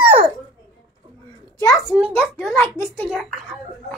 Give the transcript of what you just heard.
Just do like this to your.